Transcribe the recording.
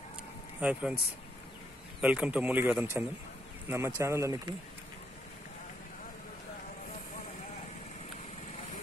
Hi friends, welcome to Mooligai Vedham channel. நம்ம channel அன்றைக்கி